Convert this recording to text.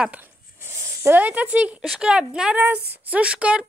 Lietací škrab naraz zoškorb.